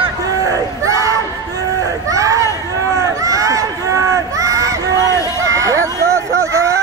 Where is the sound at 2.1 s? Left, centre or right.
Right.